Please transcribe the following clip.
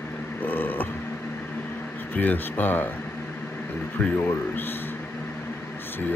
PS5 and pre-orders. See.